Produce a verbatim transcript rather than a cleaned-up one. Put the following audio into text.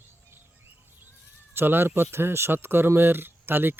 চলার পথে সৎকর্মের তালিকা।